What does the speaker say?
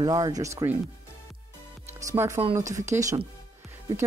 Larger screen. Smartphone notification. You can